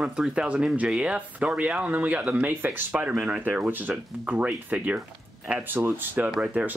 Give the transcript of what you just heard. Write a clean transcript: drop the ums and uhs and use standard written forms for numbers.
Of 3,000 MJF, Darby Allin, then we got the Mafex Spider-Man right there, which is a great figure. Absolute stud right there. So